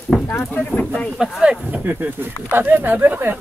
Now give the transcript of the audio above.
Last ഒരു മിഠായി. മനസ്സിലായി? അത് തന്നെ, അത് തന്നെ.